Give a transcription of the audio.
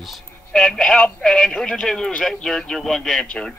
And who did they lose their one game to?